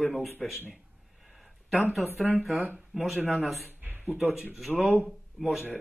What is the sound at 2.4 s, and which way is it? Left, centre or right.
Speech, centre.